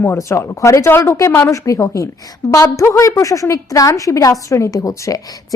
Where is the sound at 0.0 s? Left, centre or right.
Left.